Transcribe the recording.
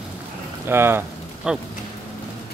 Oh.